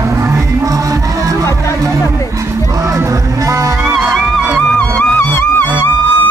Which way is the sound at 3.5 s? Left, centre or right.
Right.